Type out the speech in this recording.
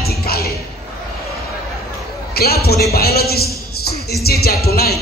Clap for the biology teacher tonight.